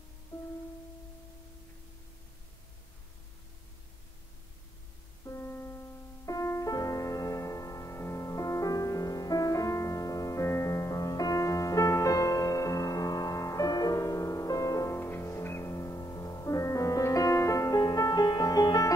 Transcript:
(no speech)